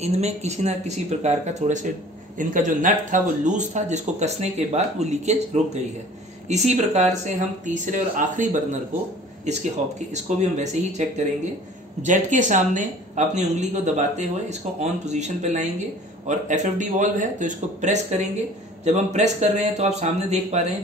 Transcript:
इनमें किसी ना किसी प्रकार का थोड़े से इनका जो नट था वो लूज था, जिसको कसने के बाद वो लीकेज रुक गई है। इसी प्रकार से हम तीसरे और आखिरी बर्नर को, इसके हॉब के, इसको भी हम वैसे ही चेक करेंगे। जेट के सामने अपनी उंगली को दबाते हुए इसको ऑन पोजीशन पे लाएंगे और FFD valve है तो इसको प्रेस करेंगे। जब हम प्रेस कर रहे हैं तो आप सामने देख पा रहे हैं।